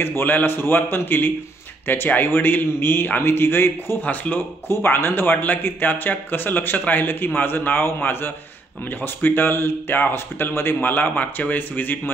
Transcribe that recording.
बोलायला सुरुवात पण केली. त्याचे आईवडील, मी, आम्ही तिघंही खूप हसलो. खूप आनंद वाटला की त्याच्या कसं लक्षात राहिलं की माझं नाव, माझं म्हणजे हॉस्पिटल, त्या हॉस्पिटलमध्ये मला मागच्या वेळेस व्हिजिटमध्ये.